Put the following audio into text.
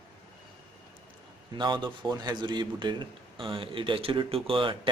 Now the phone has rebooted. It actually took a